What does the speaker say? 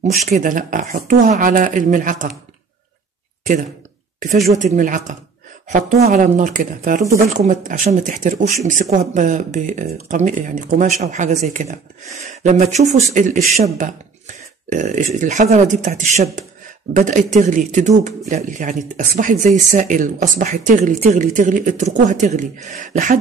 مش كده، لا، حطوها على الملعقة كده، بفجوة الملعقة، حطوها على النار كده. فردوا بالكم عشان ما تحترقوش، امسكوها يعني قماش أو حاجة زي كده. لما تشوفوا الشبة، الحجرة دي بتاعت الشب بدأت تغلي تدوب، يعني أصبحت زي السائل وأصبحت تغلي تغلي تغلي، اتركوها تغلي لحد.